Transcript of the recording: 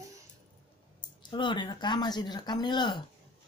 Lo direkam, masih direkam nih lo.